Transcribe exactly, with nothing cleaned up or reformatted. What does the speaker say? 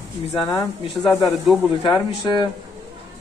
می‌زنم می‌شه ضرب در دو بزرگتر می‌شه.